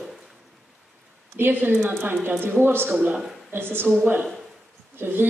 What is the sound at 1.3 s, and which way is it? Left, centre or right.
Speech, right.